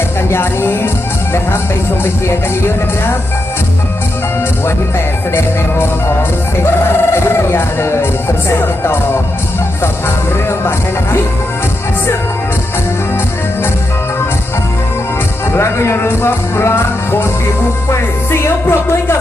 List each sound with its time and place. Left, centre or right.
0.3 s music: left
7.1 s music: left
15.5 s music: left